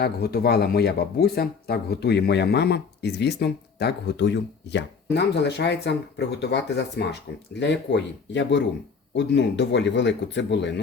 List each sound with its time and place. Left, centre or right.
0.0 s speech: left